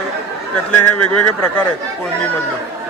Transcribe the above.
त्यातले हे वेगवेगळे प्रकार आहेत कोळंबीमधले.